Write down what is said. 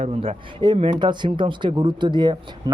বন্ধুরা, এই মেন্টাল সিমটমসকে গুরুত্ব দিয়ে।